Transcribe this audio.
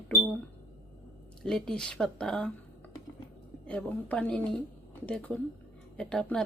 Lettuce পাতা এবং panini. দেখুন, এটা আপনার।